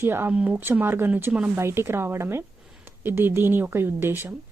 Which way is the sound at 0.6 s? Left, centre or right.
Right.